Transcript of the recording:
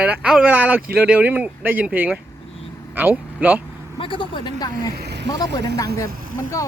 เอ้าเวลาเราขี่เร็วๆนี่มันได้ยินเพลงไหม เอ้าเหรอ ไม่ก็ต้องเปิดดังๆไง มันก็ต้องเปิดดังๆ แต่มันก็